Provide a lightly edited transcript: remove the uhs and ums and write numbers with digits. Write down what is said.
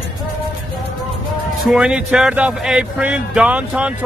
23rd of April, downtown.